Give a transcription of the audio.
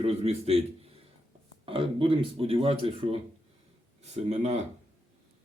Розмістити. А будемо сподіватися, що семена.